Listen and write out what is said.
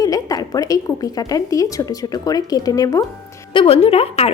গেলে তারপর এই কুকি কাটার দিয়ে ছোট ছোট করে কেটে নেব। তো বন্ধুরা, আর